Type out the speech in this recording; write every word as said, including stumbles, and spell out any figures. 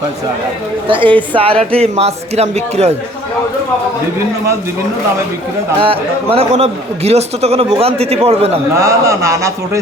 তা এই চারাটি মাছ কিরাম বিক্রি হয়? বিভিন্ন মাছ বিভিন্ন দামে বিক্রি হয়। হ্যাঁ, মানে কোনো গৃহস্থ তো কোনো ভোগান্তিতে পড়বে না? না না না না, চোটে।